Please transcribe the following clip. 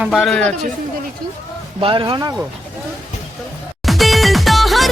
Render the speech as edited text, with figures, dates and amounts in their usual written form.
বার হয়ে যাচ্ছি, বাইর হও না গো।